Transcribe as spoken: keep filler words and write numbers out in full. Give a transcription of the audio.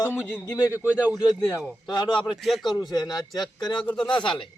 તો હું જિંદગીમાં કે કોઈ દા ઉડ્યો જ નહીં આવો. તો હાડો આપણે ચેક કરવું છે અને આ ચેક કર્યા વગર તો ના ચાલે.